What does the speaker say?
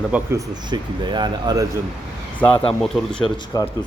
Bakıyorsunuz şu şekilde, yani aracın zaten motoru dışarı çıkartıyorsunuz.